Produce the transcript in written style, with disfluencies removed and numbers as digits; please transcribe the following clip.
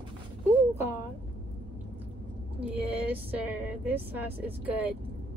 Ooh, God. Yes, sir. This sauce is good.